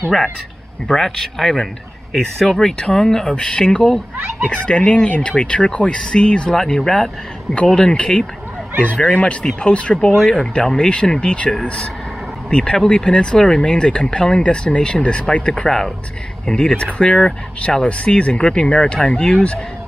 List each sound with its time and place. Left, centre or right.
0.8 s speech: centre
4.5 s fowl: left
5.4 s speech: centre